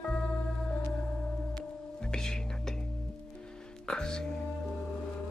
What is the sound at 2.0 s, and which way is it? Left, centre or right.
Music, centre.